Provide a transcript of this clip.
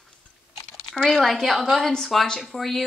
I really like it. I'll go ahead and swatch it for you.